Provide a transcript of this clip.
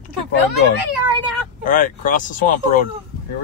Keep on going. Video right now. All right, cross the swamp road. Here we